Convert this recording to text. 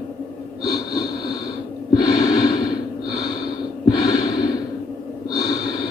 (no speech)